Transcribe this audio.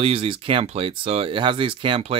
Use these cam plates. So it has these cam plates.